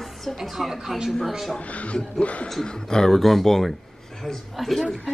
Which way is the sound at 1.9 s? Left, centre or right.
Left.